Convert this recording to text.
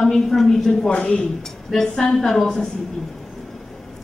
Coming from Region 4A, that's Santa Rosa City.